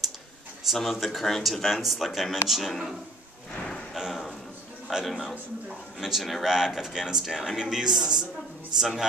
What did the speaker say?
Some of the current events, like I mentioned, I don't know, I mentioned Iraq, Afghanistan. I mean, these somehow.